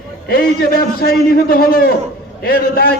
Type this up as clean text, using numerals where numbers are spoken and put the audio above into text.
এই যে ব্যবসায়ী নিহত হলো, এর দায়।